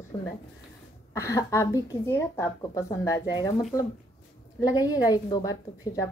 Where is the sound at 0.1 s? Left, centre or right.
Centre.